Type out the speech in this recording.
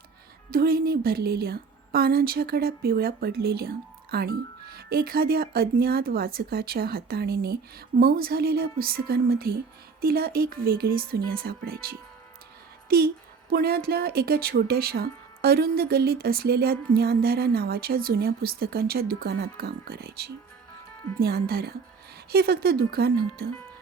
धुळीने भरलेल्या, पानांच्या कडा पिवळ्या पडलेल्या आणि एखाद्या अज्ञात वाचकाच्या हाताळणीने मऊ झालेल्या पुस्तकांमध्ये तिला एक वेगळीच दुनिया सापडायची. ती पुण्यातल्या एका छोट्याशा अरुंद गल्लीत असलेल्या ज्ञानधारा नावाच्या जुन्या पुस्तकांच्या दुकानात काम करायची. ज्ञानधारा हे फक्त दुकान नव्हतं.